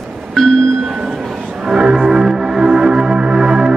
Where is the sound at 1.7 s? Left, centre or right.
Right.